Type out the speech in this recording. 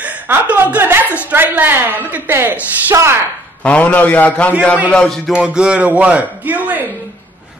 I'm doing good. That's a straight line. Look at that. Sharp. I don't know, y'all. Comment down below. She doing good or what? Get with me.